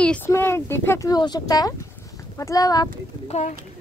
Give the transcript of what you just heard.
इसमें डिफेक्ट भी हो सकता है, मतलब आपका।